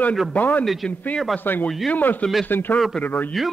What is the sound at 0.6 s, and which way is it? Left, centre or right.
Speech, centre.